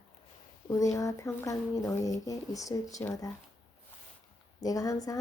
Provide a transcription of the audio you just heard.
은혜와 평강이 너희에게 있을지어다. 내가 항상.